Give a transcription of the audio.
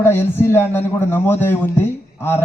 కూడా LC land అని కూడా నమోదై ఉంది. ఆ.